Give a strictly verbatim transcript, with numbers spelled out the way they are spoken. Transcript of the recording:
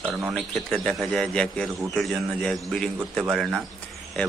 কারণ অনেক ক্ষেত্রে দেখা যায় জ্যাকের হুটের জন্য জ্যাক ব্রিডিং করতে পারে না।